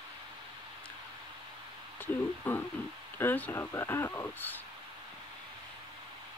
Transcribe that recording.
To get us out of the house.